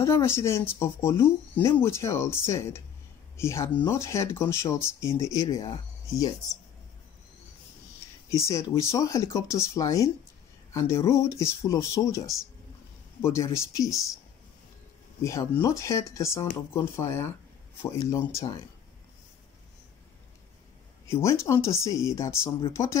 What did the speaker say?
Another resident of Orlu, name withheld, said he had not heard gunshots in the area yet. He said, "We saw helicopters flying and the road is full of soldiers, but there is peace. We have not heard the sound of gunfire for a long time." He went on to say that some reported